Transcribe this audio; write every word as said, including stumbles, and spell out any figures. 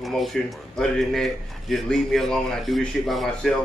Promotion. Other than that, just leave me alone. I do this shit by myself.